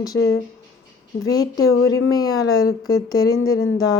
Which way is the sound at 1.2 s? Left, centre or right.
Centre.